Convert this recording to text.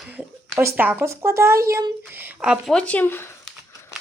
Ось так от складаємо, а потім.